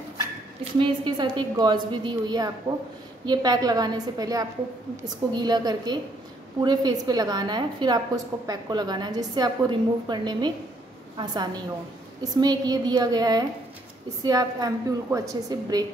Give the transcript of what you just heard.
इसमें इसके साथ एक गॉज भी दी हुई है आपको। ये पैक लगाने से पहले आपको इसको गीला करके पूरे फेस पे लगाना है, फिर आपको इसको पैक को लगाना है, जिससे आपको रिमूव करने में आसानी हो। इसमें एक ये दिया गया है, इससे आप एम्प्यूल को अच्छे से ब्रेक।